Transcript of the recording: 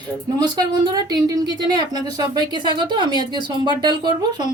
নমস্কার বন্ধুরা, টিনটিন কিচেনে আপনাদের সবাইকে স্বাগত। আমি আজকে সোমবার ডাল করব।